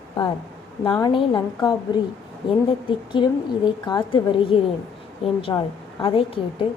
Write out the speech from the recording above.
பார். நானே லங்காபுரி எந்தத் திக்கிலும் இதைக் காத்து வருகிறேன் என்றாள். அதைக் கேட்டு.